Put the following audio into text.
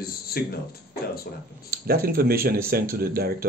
Signaled. Tell us what happens. That information is sent to the Director